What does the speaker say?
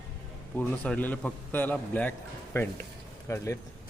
पूर्ण सडलेले, फक्त याला ब्लॅक पेंट काढलेत.